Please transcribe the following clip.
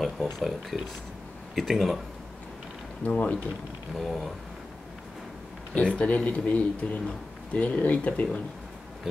Fight for your kids. Eating or not? No more eating. No more ah. Yesterday little bit eat, today no. Today little bit only.